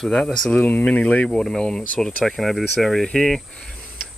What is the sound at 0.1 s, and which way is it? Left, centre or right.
Speech, centre.